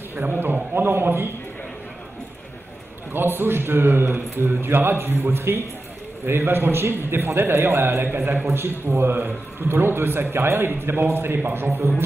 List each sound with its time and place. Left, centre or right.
0.1 s a man's voice: right
3.1 s a man's voice: right